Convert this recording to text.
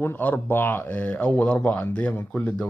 أول أربع أندية من كل الدوريات.